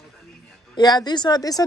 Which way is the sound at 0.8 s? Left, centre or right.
Centre.